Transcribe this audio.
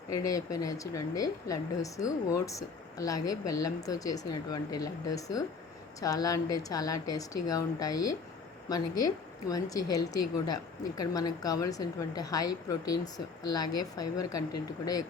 Ready అయిపోయినాయి చూడండి laddoos. Oats అలాగే బెల్లంతో చేసినటువంటి లడ్డూస్ చాలా అంటే చాలా టేస్టీగా ఉంటాయి. మనకి మంచి హెల్తీ కూడా. ఇక్కడ మనకు కావాల్సినటువంటి హై ప్రోటీన్స్ అలాగే ఫైబర్ కంటెంట్ కూడా.